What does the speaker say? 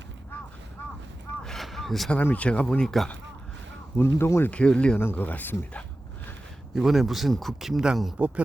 이 사람이 제가 보니까 운동을 게을리하는 것 같습니다. 이번에 무슨 국힘당 뽑혔.